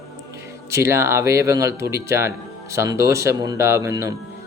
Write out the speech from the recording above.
ചില അവയവങ്ങൾ തുടിച്ചാൽ സന്തോഷമുണ്ടാവുമെന്നും.